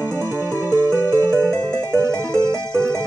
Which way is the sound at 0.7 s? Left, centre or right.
Left.